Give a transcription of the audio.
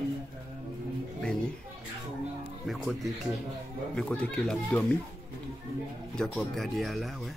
Men ni. Men kote ke l ap dòmi. Jan ke w ap gade a la, wè.